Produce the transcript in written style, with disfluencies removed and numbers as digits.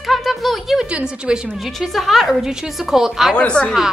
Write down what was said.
Comment down below what you would do in the situation. Would you choose the hot or would you choose the cold? I prefer hot.